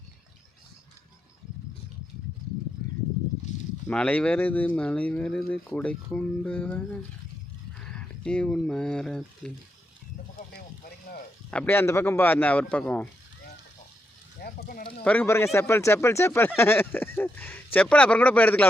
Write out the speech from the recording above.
மழை வருது மழை வருது குடை கொண்டு வா நீ உன் மரத்தில். அப்படியே அந்த பக்கம் போ, அந்த அவர் பக்கம் பாருங்க பாருங்க. செப்பல் செப்பல் செப்பல் செப்பல் அப்புறம் கூட போய் எடுத்துக்கலாம்.